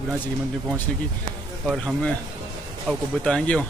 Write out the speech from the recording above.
नाथ जी के मंदिर पहुंचने की, और हम आपको बताएंगे।